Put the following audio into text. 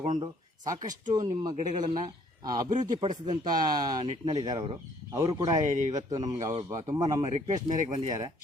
ತಗೊಂಡು ಸಾಕಷ್ಟು ನಿಮ್ಮ ಗಿಡಗಳನ್ನು ಅಭಿವೃದ್ಧಿ ಪಡಿಸಿದಂಥ ನಿಟ್ಟಿನಲ್ಲಿದ್ದಾರೆ ಅವರು. ಅವರು ಕೂಡ ಇವತ್ತು ನಮ್ಗೆ ಅವರು ತುಂಬ ನಮ್ಮ ರಿಕ್ವೆಸ್ಟ್ ಮೇರೆಗೆ ಬಂದಿದ್ದಾರೆ.